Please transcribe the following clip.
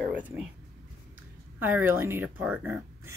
Bear with me. I really need a partner.